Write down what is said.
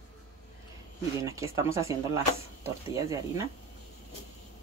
Miren, aquí estamos haciendo las tortillas de harina.